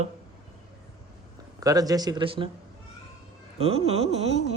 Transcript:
કરો જય શ્રી કૃષ્ણ.